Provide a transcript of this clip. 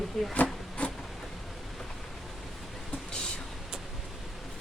Here.